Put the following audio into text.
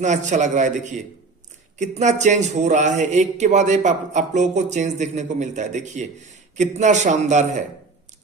कितना अच्छा लग रहा है, देखिए कितना चेंज हो रहा है, एक के बाद एक आप लोगों को चेंज देखने को मिलता है। देखिए कितना शानदार है।